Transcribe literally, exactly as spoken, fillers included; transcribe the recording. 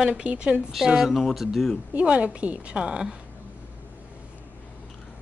Want a peach instead? She doesn't know what to do. You want a peach, huh?